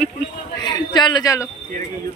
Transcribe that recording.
চলো চলো।